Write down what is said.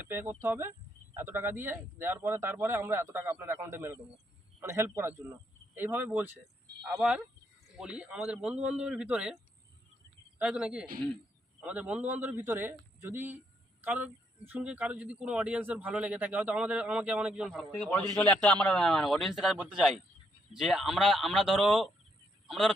Pay করতে হবে এত টাকা দিয়ে, দেওয়ার পরে তারপরে আমরা এত টাকা আপনার অ্যাকাউন্টে মেরে দেবো, মানে হেল্প করার জন্য এইভাবে বলছে। আবার বলি, আমাদের বন্ধু বান্ধবের ভিতরে, তাই তো নাকি? আমাদের বন্ধু বান্ধবের ভিতরে যদি কারোর সঙ্গে কারোর যদি কোনো অডিয়েন্সের ভালো লেগে থাকে, হয়তো আমাকে অনেকজন ভালো থেকে বড় জিনিস হলো একটা আমরা অডিয়েন্সের কাছে বলতে চাই যে আমরা ধরো।